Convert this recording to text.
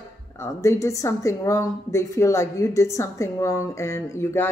They did something wrong. They feel like you did something wrong, and you guys.